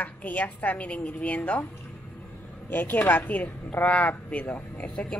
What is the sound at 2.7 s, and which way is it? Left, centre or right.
A woman's voice, left.